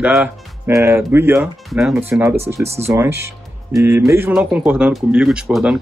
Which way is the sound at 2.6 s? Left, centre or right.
Right.